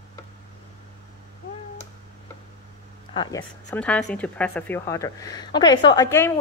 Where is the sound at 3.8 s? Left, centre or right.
Centre.